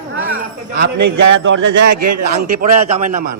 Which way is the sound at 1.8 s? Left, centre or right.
Right.